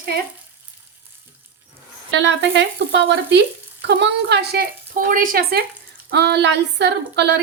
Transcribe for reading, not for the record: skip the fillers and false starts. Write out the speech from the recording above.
आपल्याला आता हे तुपावरती खमंग असे थोडेसे असे लालसर कलर.